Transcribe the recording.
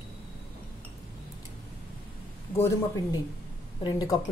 గోధుమ పిండి 2 కప్పులు.